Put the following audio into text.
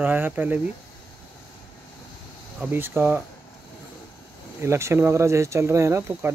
रहा है पहले भी। अभी इसका इलेक्शन वगैरह जैसे चल रहे हैं ना, तो।